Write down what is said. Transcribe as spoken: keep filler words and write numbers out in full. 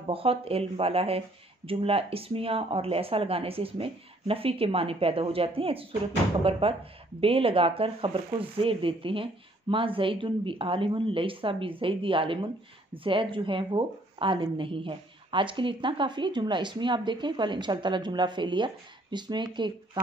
बहुत इल्म वाला है। जुमला इसमिया और लैसा लगाने से इसमें नफ़ी के मानी पैदा हो जाते हैं। ऐसी सूरत में ख़बर पर बे लगाकर ख़बर को ज़ेर देते हैं। मा ज़ैदुन बी आलिमुन लैसा बी ज़ैदी आलिमुन, ज़ैद जो है वो आलिम नहीं है। आज के लिए इतना काफ़ी है। जुमला इसमिया आप देखें, कल इंशाअल्लाह ताला जुमला फ़ेलिया जिसमें कि।